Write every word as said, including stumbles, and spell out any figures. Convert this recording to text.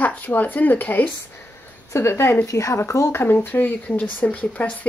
Attached while it's in the case, so that then if you have a call coming through you can just simply press the